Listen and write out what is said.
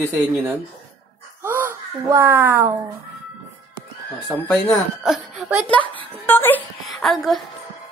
Sa inyo nan. Wow. Oh, sampay na. Wait lang. Bakit? Ago.